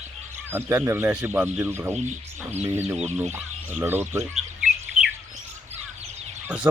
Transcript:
आणि त्या निर्णयाशी बांधील राहून मी ही निवडणूक लढवतो आहे. तसं.